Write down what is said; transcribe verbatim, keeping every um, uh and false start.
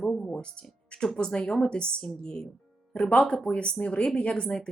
В гості, щоб познайомитись з сім'єю. Рибалка пояснив рибі, як знайти.